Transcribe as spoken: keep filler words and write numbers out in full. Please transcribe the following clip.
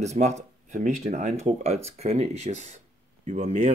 Es macht für mich den Eindruck, als könne ich es über mehrere